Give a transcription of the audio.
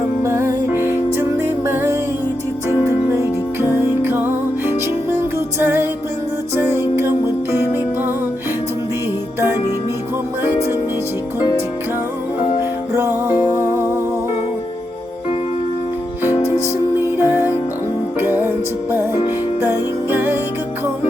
หมายจำได้ไหมที่จริงเธอไม่ได้เคยขอฉันเพิ่งเข้าใจเพิ่งเข้าใจคำว่าดีไม่พอทำดีให้ตายไม่มีความหมายเธอไม่ใช่คนที่เขา รอ ถึงฉันไม่ได้ต้องการจะไปแต่ยังไงก็คง